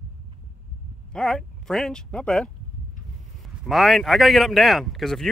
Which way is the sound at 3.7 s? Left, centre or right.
Centre.